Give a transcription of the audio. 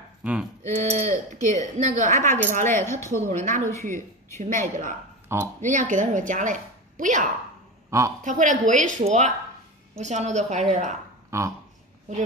给那个俺爸给他嘞，他偷偷的拿出去卖去了。哦。人家给他说假的，不要。啊。他回来给我一说，我想着这坏事了。啊。我这。